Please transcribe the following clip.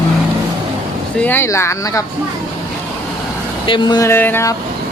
ซื้อให้หลานนะครับ เต็มมือเลยนะครับ